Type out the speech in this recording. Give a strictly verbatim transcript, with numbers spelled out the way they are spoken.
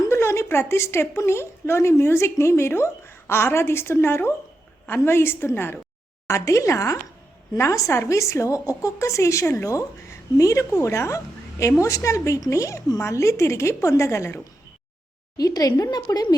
అందులోని ప్రతి స్టెప్పుని లోని మ్యూజిక్ని మీరు ఆరాధిస్తున్నారు, అన్వయిస్తున్నారు. అదిలా నా సర్వీస్లో ఒక్కొక్క సెషన్లో మీరు కూడా ఎమోషనల్ బీట్ని మళ్ళీ తిరిగి పొందగలరు. ఈ ట్రెండ్ ఉన్నప్పుడే.